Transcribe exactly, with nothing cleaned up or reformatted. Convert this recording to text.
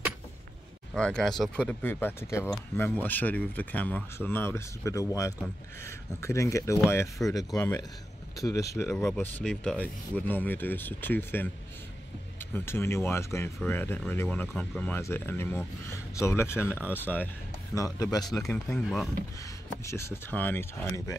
Alright guys, so I put the boot back together. Remember what I showed you with the camera? So now this is where the wire's gone. I couldn't get the wire through the grommet to this little rubber sleeve that I would normally do. It's too thin, with too many wires going through it. I didn't really want to compromise it anymore. So I've left it on the outside. Not the best looking thing, but it's just a tiny, tiny bit.